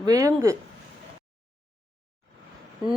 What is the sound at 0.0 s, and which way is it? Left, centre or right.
Speech, centre.